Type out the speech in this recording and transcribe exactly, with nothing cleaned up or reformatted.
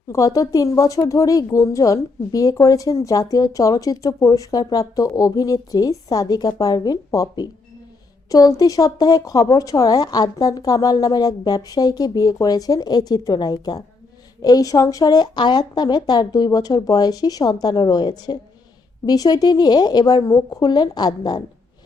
গত তিন বছর ধরেই গুঞ্জন, বিয়ে করেছেন জাতীয় চলচ্চিত্র পুরস্কারপ্রাপ্ত অভিনেত্রী সাদিকা পারভীন পপি। চলতি সপ্তাহে খবর ছড়ায় আদনান কামাল নামের এক ব্যবসায়ীকে বিয়ে করেছেন এই চিত্রনায়িকা। এই সংসারে আয়াত নামে তার দুই বছর বয়সী সন্তানও রয়েছে। বিষয়টি নিয়ে এবার মুখ খুললেন আদনান।